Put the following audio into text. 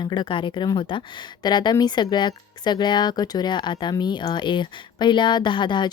कार्यक्रम होता. तर आता मी सगळ्या सगळ्या कचोऱ्या आता मी पहिल्या 10-10.